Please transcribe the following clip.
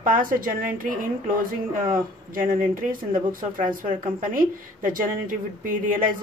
Pass a journal entry in closing journal entries in the books of transferor company. The journal entry would be realized.